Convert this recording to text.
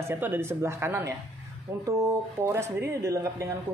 Itu ada di sebelah kanan ya. Untuk powernya sendiri udah lengkap dengan.